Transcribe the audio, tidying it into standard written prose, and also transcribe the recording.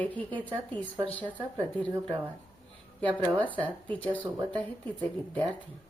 लेखिकेचा 30 वर्षाचा प्रदीर्घ प्रवास. या प्रवासात तिच्यासोबत आहेत तिचे विद्यार्थी.